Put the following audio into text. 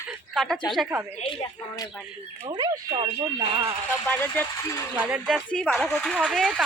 কাটা চুষে খাবে। এই দেখো আমাদের বান্ডিল। ওরে সর্বনাশ। সব বাজার যাচ্ছি। বাজার যাচ্ছি, বাঁধাকপি হবে।